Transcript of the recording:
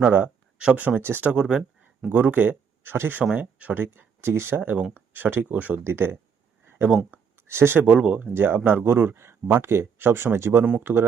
আপনারা সবসময় চেষ্টা করবেন গরুকে সঠিক সময়ে সঠিক চিকিৎসা এবং সঠিক ওষুধ দিতে। এবং শেষে বলবো যে আপনার গরুর বাঁটকে সবসময় জীবাণুমুক্ত করে।